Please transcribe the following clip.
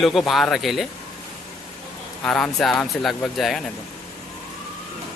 लोग को बाहर रखे ले, आराम से आराम से लगभग जाएगा नहीं तो।